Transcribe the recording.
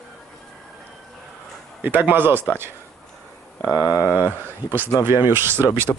I tak ma zostać. I postanowiłem już zrobić to.